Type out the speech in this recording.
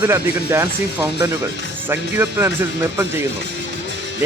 ിലധികം dancing ഫൗണ്ടനുകൾ സംഗീതത്തിനനുസരിച്ച് നൃത്തം ചെയ്യുന്നു.